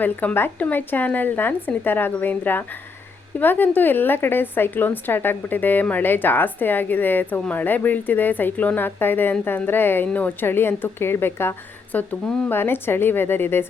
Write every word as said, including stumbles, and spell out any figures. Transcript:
Welcome back to my channel. ನಾನು ಸುನೀತಾ ರಾಘವೇಂದ್ರ. ಇವಾಗಂತೂ ಎಲ್ಲ ಕಡೆ ಸೈಕ್ಲೋನ್ ಸ್ಟಾರ್ಟ್ ಆಗಿಬಿಟ್ಟಿದೆ, ಮಳೆ ಜಾಸ್ತಿ ಆಗಿದೆ. ಸೊ ಮಳೆ ಬೀಳ್ತಿದೆ, ಸೈಕ್ಲೋನ್ ಆಗ್ತಾಯಿದೆ ಅಂತ ಅಂದರೆ ಇನ್ನು ಚಳಿ ಅಂತೂ ಕೇಳಬೇಕಾ? ಸೊ ತುಂಬಾ ಚಳಿ ವೆದರ್ ಇದೆ.